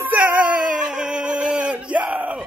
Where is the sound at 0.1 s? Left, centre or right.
Right.